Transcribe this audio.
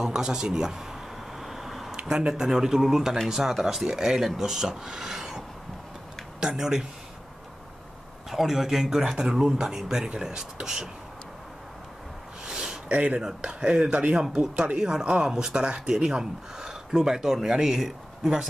Kasasin ja tänne oli tullut lunta näin saatanasti eilen tossa. Tänne oli oikein körähtänyt lunta niin perkeleesti tossa. Eilen tää oli ihan aamusta lähtien ihan lumeton ja niin hyvässä.